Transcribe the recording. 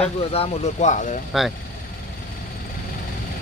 Vừa ra một lượt quả rồi. Này.